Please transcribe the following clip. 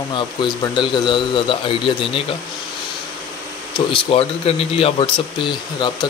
मैं आपको इस बंडल का ज़्यादा से ज़्यादा आइडिया देने का। तो इसको ऑर्डर करने के लिए आप व्हाट्सएप पे राब्ता।